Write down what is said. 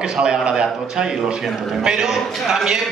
Que sale ahora de Atocha y lo siento. Pero también.